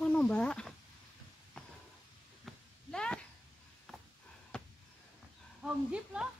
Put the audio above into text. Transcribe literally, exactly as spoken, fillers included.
Ngono, Mbak. Lah. Hongjip loh.